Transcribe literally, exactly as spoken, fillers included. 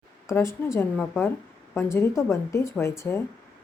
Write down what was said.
કૃષ્ણ જન્મ પર પંજરી તો બનતી જ હોય છે.